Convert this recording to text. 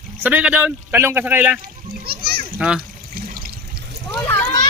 Sabi ka doon, talong ka sa kaila. Ha?